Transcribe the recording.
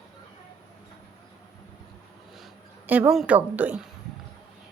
এবং টক দই।